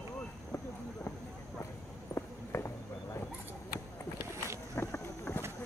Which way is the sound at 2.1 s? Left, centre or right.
Left.